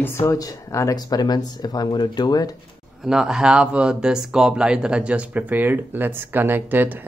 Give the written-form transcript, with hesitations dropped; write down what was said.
Research and experiments if I'm going to do it. Now I have this COB light that I just prepared. Let's connect it.